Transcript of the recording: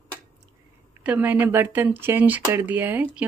तो मैंने बर्तन चेंज कर दिया है। क्यों?